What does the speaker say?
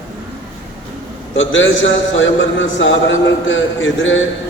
തദ്ദേശ സ്വയംഭരണ സ്ഥാപനങ്ങൾക്ക് എതിരെ.